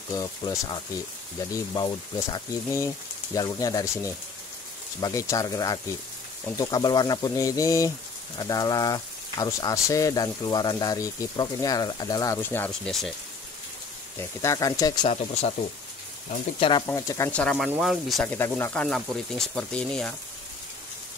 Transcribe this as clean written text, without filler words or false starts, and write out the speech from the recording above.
Ke plus aki. Jadi baut plus aki ini jalurnya dari sini sebagai charger aki. Untuk kabel warna putih ini adalah arus AC dan keluaran dari kiprok ini adalah arusnya arus DC. Oke, kita akan cek satu persatu. Nah, untuk cara pengecekan secara manual bisa kita gunakan lampu rating seperti ini ya.